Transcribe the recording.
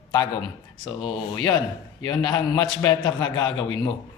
Tagum. So, yun. Yun ang much better na gagawin mo.